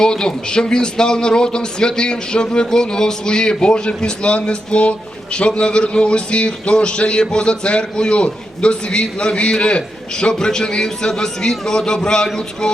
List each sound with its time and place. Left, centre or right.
0.0 s a man's voice: centre